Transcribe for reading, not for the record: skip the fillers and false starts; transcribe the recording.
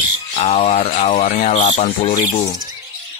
Awar-awarnya 80.000.